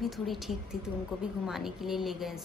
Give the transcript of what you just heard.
भी थोड़ी ठीक थी तो उनको भी घुमाने के लिए ले गए।